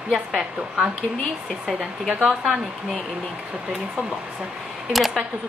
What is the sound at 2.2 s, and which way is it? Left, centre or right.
Speech, centre.